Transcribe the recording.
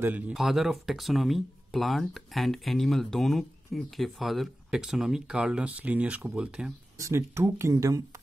लिए। Father of taxonomy, plant and animal दोनों के फादर टेक्सोनॉमी कार्लस लीनियस को बोलते हैं। इसने टू किंगडम।